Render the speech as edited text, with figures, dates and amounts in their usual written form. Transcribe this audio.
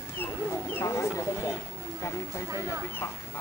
កាន់ស្អីស្អីយកវាឆក់។